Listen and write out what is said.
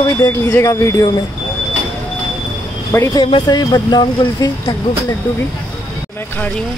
भी देख लीजिएगा वीडियो में, बड़ी फेमस है ये बदनाम कुल्फ़ी ठग्गू के लड्डू की। मैं खा रही हूँ।